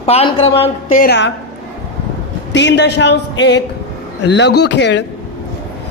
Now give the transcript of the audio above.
पान क्रमांक 13, 3.1 लघु खेळ.